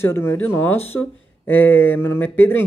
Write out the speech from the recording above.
Seu, do meu e do nosso. Meu nome é Pedro.